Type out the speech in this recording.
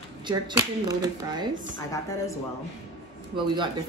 Jerk chicken loaded fries. I got that as well. Well, we got different.